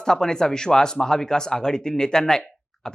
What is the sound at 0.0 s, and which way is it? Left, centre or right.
Speech, centre.